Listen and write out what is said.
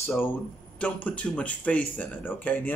So don't put too much faith in it, okay?